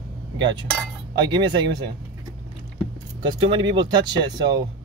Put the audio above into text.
Gotcha. All right, give me a second, give me a second. Because too many people touch it, so.